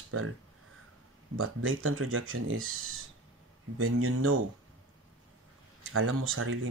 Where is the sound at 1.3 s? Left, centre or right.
Right.